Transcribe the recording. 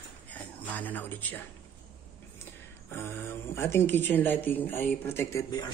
Yan, umana na ulit siya. Ang ating kitchen lighting ay protected by our